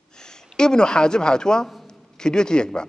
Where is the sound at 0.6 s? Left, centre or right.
Centre.